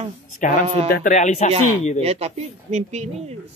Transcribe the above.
Sekarang sudah terrealisasi gitu. Ya, tapi mimpi ini.